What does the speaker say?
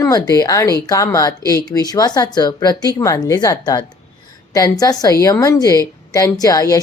मध्ये आणि कामात एक विश्वासाचं प्रतीक मानले जातात. त्यांचा संयम म्हणजे त्यांच्या.